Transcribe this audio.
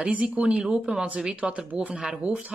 Risico niet lopen, want ze weet wat er boven haar hoofd.